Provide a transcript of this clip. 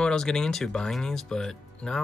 What I was getting into buying these, but now